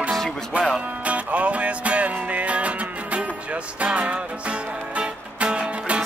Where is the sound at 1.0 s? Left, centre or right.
Right.